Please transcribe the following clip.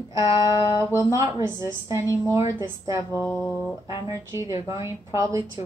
Will not resist anymore this devil energy. They're going probably to